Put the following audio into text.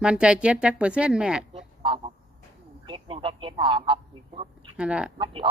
มันใจ7จักเปอร์เซ็นต์แม่ 71 กับ 75มักที่สุด หั่นละ มันสิอ